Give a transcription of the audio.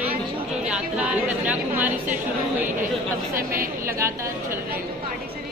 जो यात्रा कन्याकुमारी से शुरू हुई है, तब से मैं लगातार चल रही हूँ।